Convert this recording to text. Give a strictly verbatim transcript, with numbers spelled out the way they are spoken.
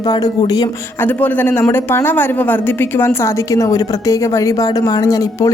വഴിപാട് കൂടിയും അതുപോലെ തന്നെ നമ്മുടെ പണവരവ് വർദ്ധിപ്പിക്കുവാൻ സാധിക്കുന്ന ഒരു പ്രത്യേക വഴിപാടുമാണ് ഞാൻ ഇപ്പോൾ.